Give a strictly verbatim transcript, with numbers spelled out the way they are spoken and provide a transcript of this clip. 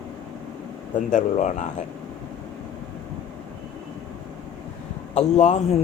தந்தருள்வானாக. அல்லாஹ்.